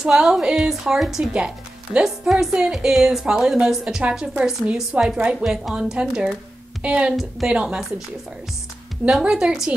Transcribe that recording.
12 is hard to get. This person is probably the most attractive person you swiped right with on Tinder, and they don't message you first. Number 13.